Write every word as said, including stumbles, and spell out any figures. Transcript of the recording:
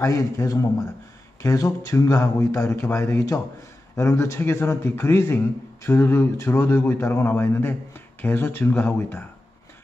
ing 계속 뭐뭐하다. 계속 증가하고 있다 이렇게 봐야 되겠죠. 여러분들 책에서는 decreasing 줄어들, 줄어들고 있다라고 나와 있는데 계속 증가하고 있다.